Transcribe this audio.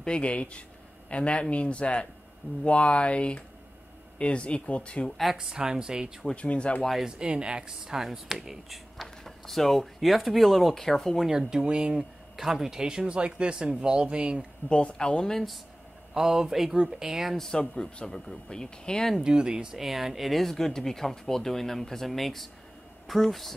Big H, and that means that y is equal to x times h, which means that y is in x times big H. So you have to be a little careful when you're doing computations like this involving both elements of a group and subgroups of a group. But you can do these, and it is good to be comfortable doing them because it makes proofs.